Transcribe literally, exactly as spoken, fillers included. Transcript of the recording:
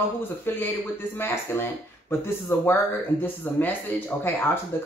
Who's affiliated with this masculine, but this is a word and this is a message, okay, out to the